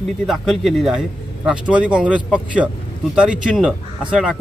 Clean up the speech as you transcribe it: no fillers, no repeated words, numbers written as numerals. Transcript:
मी ती दाखल केलेली आहे. राष्ट्रवादी काँग्रेस पक्ष तुतारी चिन्ह असं टाकून.